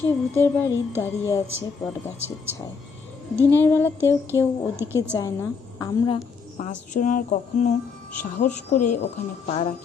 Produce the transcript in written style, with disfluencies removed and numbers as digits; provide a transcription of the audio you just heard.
সেই ভূতের বাড়ি দাঁড়িয়ে আছে বটগাছের ছায়। দিনের বেলাতেও কেউ ওদিকে যায় না। আমরা পাঁচজন আর কখনো সাহস করে ওখানে পা রাখি।